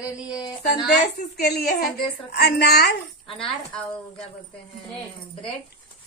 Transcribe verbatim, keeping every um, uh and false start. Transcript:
लिए संदेश उसके लिए है संदेश अनार, अनार और क्या बोलते हैं ब्रेड।